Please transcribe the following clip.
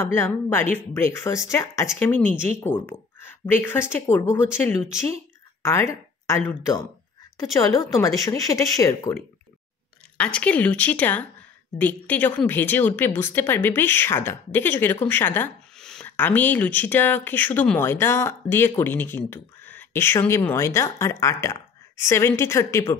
ভাবলাম বাড়ির ব্রেকফাস্টটা আজকে আমি নিজেই করব। ব্রেকফাস্টে করব হচ্ছে লুচি আর আলুর দম। তো চলো তোমাদের সঙ্গে সেটা শেয়ার করি। আজকের লুচিটা দেখতে যখন ভেজে উঠবে বুঝতে পারবে বেশ সাদা, দেখেছো কীরকম সাদা? আমি এই লুচিটাকে শুধু ময়দা দিয়ে করিনি, কিন্তু এর সঙ্গে ময়দা আর আটা 70-30।